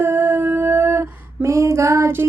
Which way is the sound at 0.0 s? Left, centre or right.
Right.